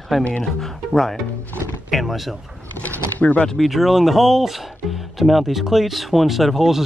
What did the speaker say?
I mean Ryan and myself. We're about to be drilling the holes to mount these cleats. One set of holes is